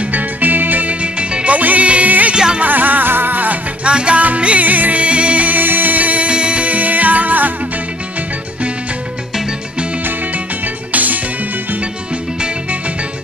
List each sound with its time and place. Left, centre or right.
0.1 s music: right
1.0 s music: right
2.3 s music: right
2.6 s music: right
3.8 s music: right
5.6 s music: right
10.9 s music: right